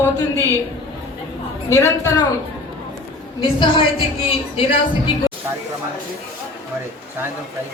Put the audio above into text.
పోతుంది. నిరంతరం నిస్సహాయతకి, నిరాశకి కార్యక్రమానికి మరి సాయంత్రం ప్రైజ్.